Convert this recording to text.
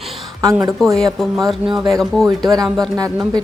അങ്ങോട്ട് പോയി. അപ്പോൾ ഉമ്മ പറഞ്ഞു വേഗം പോയിട്ട് വരാൻ പറഞ്ഞായിരുന്നു.